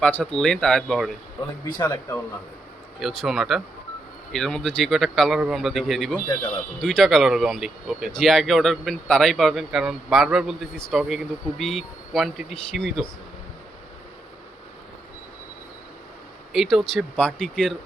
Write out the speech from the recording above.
5 হাত লেন্থ, 2.5 বহরের। অনেক বিশাল একটা ওড়না হবে। এ হচ্ছে ওনাটা। এটার মধ্যে যে কয়টা কালার হবে আমরা দেখিয়ে দিব। দুইটা কালার হবে। দুইটা কালার হবে অনলি। ওকে, যে আগে অর্ডার করবেন তারাই পাবেন, কারণ বারবার বলতেছি স্টকে কিন্তু খুবই কোয়ান্টিটি সীমিত। এইটা হচ্ছে বাটিকের।